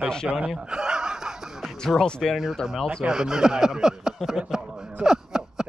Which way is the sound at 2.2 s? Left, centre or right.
Centre.